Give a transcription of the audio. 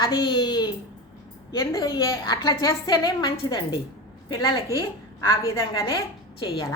అది అట్లా చేస్తేనే మంచిదండి పిల్లలకి, ఆ విధంగానే చేయాలి.